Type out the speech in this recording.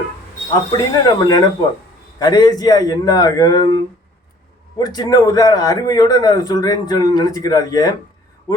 அப்படின்னு நம்ம நினைப்போம். கடைசியாக என்ன ஆகும்? ஒரு சின்ன உதாரணம், அருமையோடு நான் சொல்கிறேன்னு சொல்லி நினச்சிக்கிறாதீங்க. ஒரு